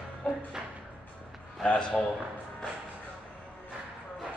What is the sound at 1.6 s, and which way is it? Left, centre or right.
Speech, left.